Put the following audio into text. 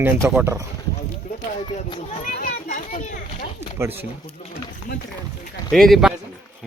यांचा क्वार्टर पडशील. हे ते.